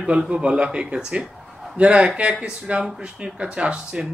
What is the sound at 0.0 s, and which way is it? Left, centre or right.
Speech, right.